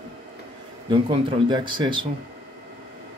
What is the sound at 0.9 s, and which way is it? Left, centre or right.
Speech, centre.